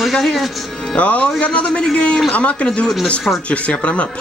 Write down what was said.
We got here? Oh, we got another mini game. I'm not going to do it in this part just yet, but I'm going to